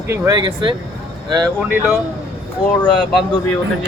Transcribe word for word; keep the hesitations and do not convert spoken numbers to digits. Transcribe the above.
Booking হয়ে গেছে। আহ, ও নিল, ওর আহ, বান্ধবী ওদের।